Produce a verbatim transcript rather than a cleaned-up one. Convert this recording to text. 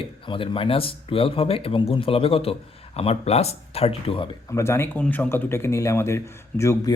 আমাদের minus twelve হবে এবং গুণফল হবে কত? আমার plus thirty two হবে। আমরা জানি কোন সংখ্যা দুটাকে নিলে আমাদের যোগ বিয়োগ।